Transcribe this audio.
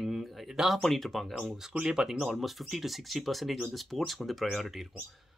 எதாவது பண்ணிட்டு இருப்பாங்க. அவங்க ஸ்கூல்லேயே பார்த்தீங்கன்னா ஆல்மோஸ்ட் 50 to 60% வந்து ஸ்போர்ட்ஸ்க்கு வந்து ப்ரையாரிட்டி இருக்கும்.